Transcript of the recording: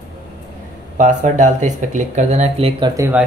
Password डालते इस पर क्लिक कर देना है। क्लिक करते ही।